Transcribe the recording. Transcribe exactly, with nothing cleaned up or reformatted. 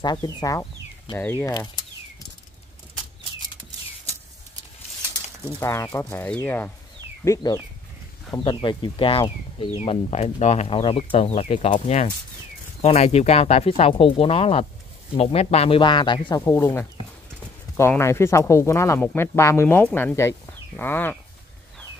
Sáu chín sáu để chúng ta có thể biết được thông tin về chiều cao thì mình phải đo hạo ra bức tường là cây cột nha. Con này chiều cao tại phía sau khu của nó là một mét ba mươi ba tại phía sau khu luôn nè. Còn này phía sau khu của nó là một mét ba mươi mốt nè anh chị. Đó.